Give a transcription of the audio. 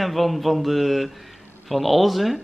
En van alles, hè.